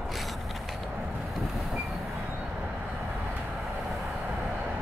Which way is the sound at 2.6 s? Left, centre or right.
Right.